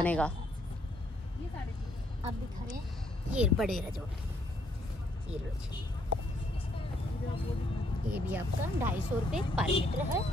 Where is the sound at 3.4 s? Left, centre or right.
Centre.